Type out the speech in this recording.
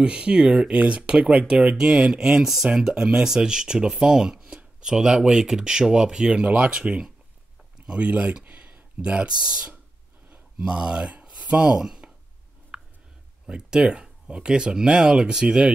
Here is click right there again and send a message to the phone. So that way it could show up here in the lock screen. I'll be like, that's my phone right there. Okay, so now look, see there.